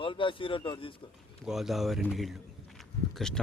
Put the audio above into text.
గోదావరి నీళ్లు, కృష్ణా.